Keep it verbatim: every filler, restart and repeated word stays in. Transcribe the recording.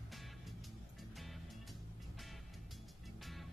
(no speech)